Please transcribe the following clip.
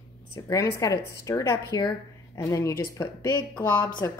So Grammy's got it stirred up here, and then you just put big globs of